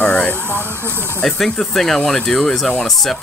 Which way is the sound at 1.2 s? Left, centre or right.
Centre.